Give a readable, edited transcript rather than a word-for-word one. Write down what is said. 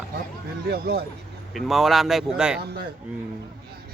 ครับเป็นเรียบร้อย เป็นเมาล่ามได้ผูกได้ ล่ามได้ อืม